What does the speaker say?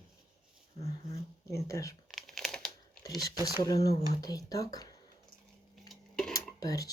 Угу. Він теж трішки солонуватий, так? Перчик.